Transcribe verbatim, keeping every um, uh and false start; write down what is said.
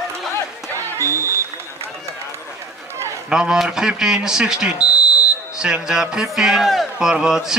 Number fifteen sixteen, Syangja fifteen, Parbat.